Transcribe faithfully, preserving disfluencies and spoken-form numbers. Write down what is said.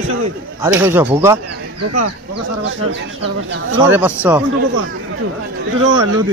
আৰে ছয়শ। ভোগা চাৰে পাঁচশ।